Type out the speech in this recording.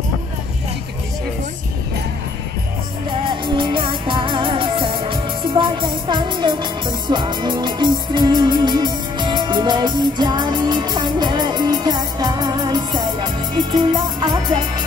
Tanda ingatan sayang sebagai tanda bersuami isteri. Inai di jari tanda ikatan sayang, itulah adat.